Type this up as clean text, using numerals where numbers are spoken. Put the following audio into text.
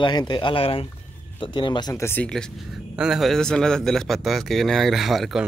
La gente, a la gran, tienen bastantes cicles. Esas son las de las patojas que vienen a grabar con.